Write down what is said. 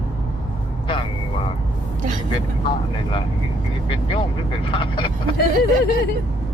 จังว่า เป็นพระนี่ล่ะ นี่เป็นโยมหรือเป็นพระ